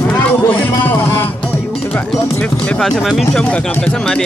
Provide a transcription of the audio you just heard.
Nana Agogo Hemaa wɔ ha. Mepa kyɛw, ma mentwa mu kakra, mpɛ sɛ m'adeɛ.